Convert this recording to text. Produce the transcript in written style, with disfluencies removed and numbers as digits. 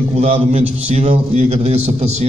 Incomodado o menos possível e agradeço a paciência.